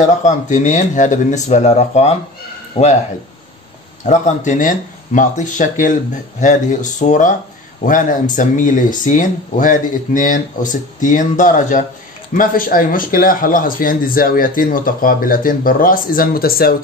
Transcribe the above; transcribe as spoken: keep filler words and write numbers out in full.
رقم اثنين، هذا بالنسبة لرقم واحد. رقم اثنين معطيك شكل بهذه الصورة، وهنا مسميه لي س، وهذه اثنين وستين درجة. ما فيش أي مشكلة. حنلاحظ في عندي زاويتين متقابلتين بالرأس، إذا متساويتين.